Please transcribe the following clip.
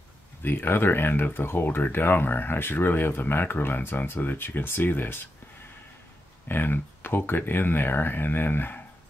the other end of the holder Dowmer. I should really have the macro lens on so that you can see this. And poke it in there and then